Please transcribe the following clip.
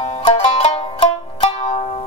(no speech)